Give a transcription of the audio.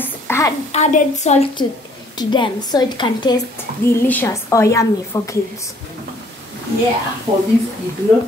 Had added salt to them so it can taste delicious or yummy for kids. Yeah, for this kid, not.